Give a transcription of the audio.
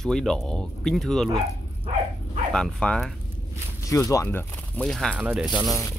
Chuối đổ kính thưa luôn, tàn phá, chưa dọn được, mới hạ nó để cho nó.